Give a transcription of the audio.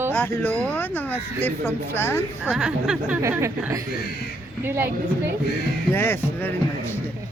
Hello, namaste from France. Do you like this place? Yes, very much.